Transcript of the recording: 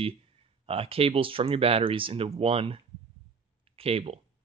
cables from your batteries into one cable.